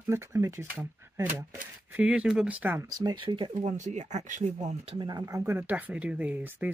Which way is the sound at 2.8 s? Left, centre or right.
Right.